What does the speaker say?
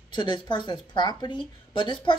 to this person's property, but this person